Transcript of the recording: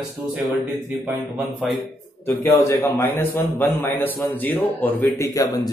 273.15, तो क्या हो जाएगा -1 1 -1 0 और VT क्या बन